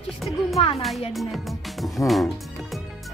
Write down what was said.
Z tego mana jednego. Aha.